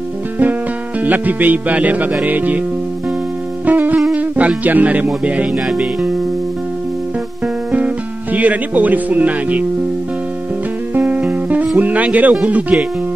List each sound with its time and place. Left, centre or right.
1.0 s speech: right
3.6 s music: right
4.1 s speech: centre
7.4 s music: centre
11.0 s music: right
12.4 s speech: right